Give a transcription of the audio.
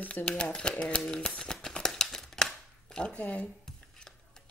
Do we have for Aries? Okay.